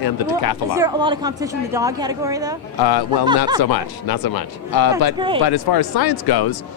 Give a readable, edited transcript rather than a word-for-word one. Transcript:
And the decathlon. Is there a lot of competition in the dog category, though? Well, not so much, not so much. But as far as science goes,